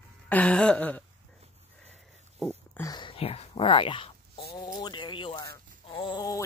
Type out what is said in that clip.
Oh, here, where are you? Oh, there you are. Oh,